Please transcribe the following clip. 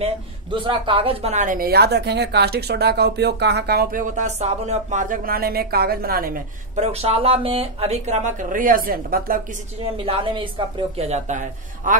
दूसरा कागज बनाने में, याद रखेंगे कास्टिक सोडा का उपयोग कहाँ कहाँ उपयोग होता है, साबुन एवं अपमार्जक बनाने में, कागज बनाने में, प्रयोगशाला में अभिक्रामक रिएजेंट मतलब किसी चीज में मिलाने में इसका प्रयोग किया जाता है।